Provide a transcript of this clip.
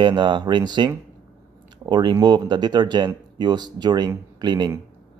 Then rinsing or remove the detergent used during cleaning.